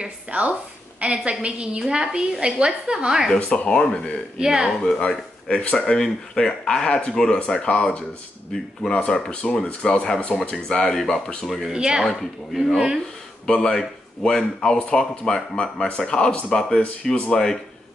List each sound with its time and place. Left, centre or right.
0.0 s a woman's voice: right
3.3 s speech: left
4.4 s a woman's voice: centre
4.8 s speech: left; by 11.7 s centre
11.7 s a woman's voice: centre
12.5 s speech: centre
13.5 s speech: centre